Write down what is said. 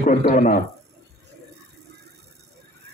కోరుతూ ఉన్నాం.